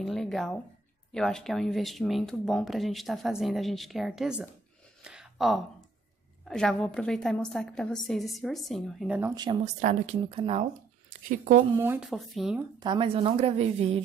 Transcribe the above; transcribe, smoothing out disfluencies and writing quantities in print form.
Legal. Eu acho que é um investimento bom pra gente tá fazendo, a gente que é artesã. Ó, já vou aproveitar e mostrar aqui pra vocês esse ursinho. Ainda não tinha mostrado aqui no canal. Ficou muito fofinho, tá? Mas eu não gravei vídeo.